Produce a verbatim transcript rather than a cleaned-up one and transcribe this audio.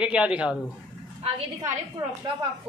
ये क्या दिखा रहे हो? आगे दिखा रही हूँ क्रॉप टॉप आपको।